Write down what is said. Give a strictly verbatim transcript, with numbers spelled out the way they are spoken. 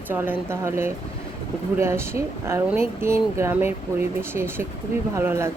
চলেন তাহলে ঘুরে আসি। আর অনেক দিন গ্রামের পরিবেশে এসে খুবই ভালো লাগে।